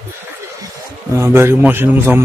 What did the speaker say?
Bergi mashinamiz ham.